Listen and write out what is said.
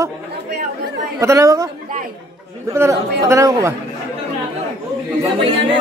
Patanawa ko? Patanawa ko ba?